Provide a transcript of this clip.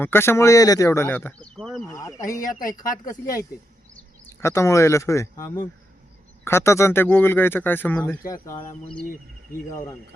मग कशामुळे यायल्यात एवढ्याले आता? आता ही खात कसली आहे ते? खतामुळे यायल्यात होय? हा मग. खताचा आणि त्या गोगलगाईचा काय संबंध आहे? आमच्या काळामध्ये ही गावरान.